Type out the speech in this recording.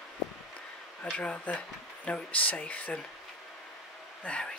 I'd rather know it's safe than... There we